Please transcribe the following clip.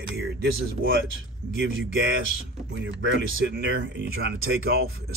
Here, this is what gives you gas when you're barely sitting there and you're trying to take off.